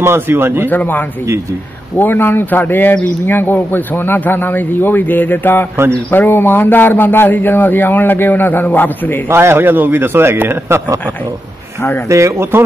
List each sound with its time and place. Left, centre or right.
0.0 s a man's voice: right
0.7 s speech: left
9.3 s a man's voice: right
12.1 s speech: right